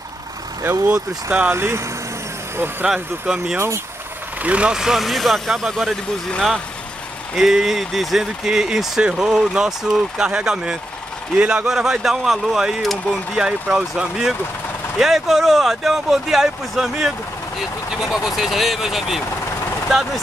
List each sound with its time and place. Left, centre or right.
0.8 s speech: centre
1.5 s speech: right
2.9 s speech: centre
3.5 s speech: right
4.4 s speech: centre
7.3 s speech: centre